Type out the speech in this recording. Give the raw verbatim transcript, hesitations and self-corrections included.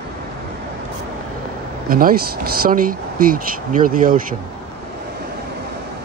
A nice sunny beach near the ocean.